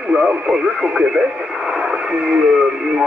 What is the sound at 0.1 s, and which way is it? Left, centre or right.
Speech, centre.